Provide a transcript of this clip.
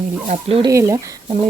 Upload ചെയ്യില്ല, നമ്മൾ.